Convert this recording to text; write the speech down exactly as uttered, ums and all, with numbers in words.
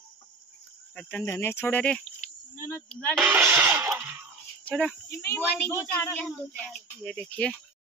बर्तन धोने छोड़ो रे, छोड़ो। बुआ नहीं धोती इसलिए हम धोते हैं। ये देखिए।